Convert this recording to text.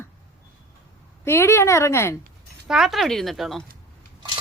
പേടിയാണ് ഇറങ്ങാൻ. പാത്രം ഇവിടെ ഇരുന്നിട്ടാണോ?